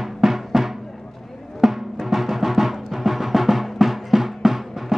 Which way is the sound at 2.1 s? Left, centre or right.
Centre.